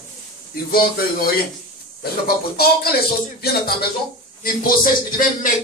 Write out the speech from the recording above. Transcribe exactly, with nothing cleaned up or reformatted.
Ils vont faire, ils n'ont rien. Ils n'ont pas possédé. Or, quand les sorciers viennent dans ta maison, ils possèdent, ils deviennent maîtres.